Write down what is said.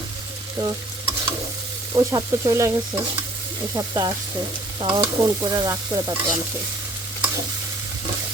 তো ওই সপ্তাহ চলে গেছে, এই সপ্তাহ আসছে, তাও ফোন করে রাগ করে তারপর আনছে।